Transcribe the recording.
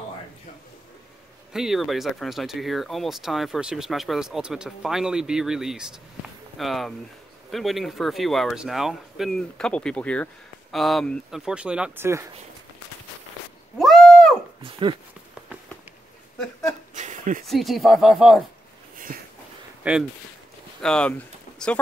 Hey everybody, Zach Fernandez 92 here. Almost time for Super Smash Bros. Ultimate to finally be released. Been waiting for a few hours now. Been a couple people here. Unfortunately not to... Woo! CT555! And so far